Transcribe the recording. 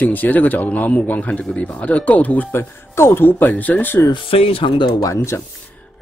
倾斜这个角度，然后目光看这个地方啊，这个构图本身是非常的完整。